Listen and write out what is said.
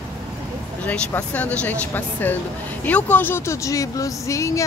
Gente passando, gente passando. E o conjunto de blusinha.